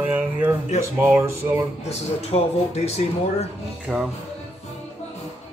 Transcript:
In here, yep. The smaller cylinder. This is a 12 volt DC motor. Okay.